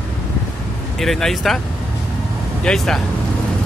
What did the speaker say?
Miren, ahí está. Y ahí está.